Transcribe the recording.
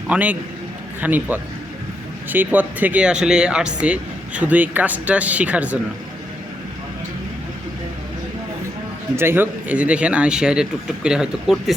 অনেকখানি পথ, সেই পথ থেকে আসলে আসছে শুধু এই কাজটা শেখার জন্য। যাই হোক, এই যে দেখেন আইসি হাইরে টুকটুক করে হয়তো করতে।